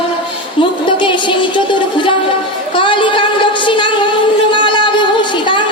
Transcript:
মুক্তকেশিং চতুর্ভুজাং কালিকাং দক্ষিণাং মুন্ডমালা বিভূষিতাং।